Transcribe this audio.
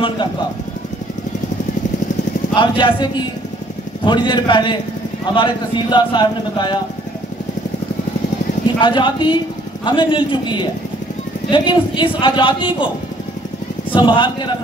नमन करता हूं। अब जैसे कि थोड़ी देर पहले हमारे तहसीलदार साहब ने बताया कि आज़ादी हमें मिल चुकी है, लेकिन इस आज़ादी को संभाल के रखना।